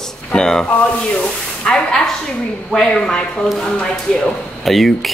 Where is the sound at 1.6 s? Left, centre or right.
Centre.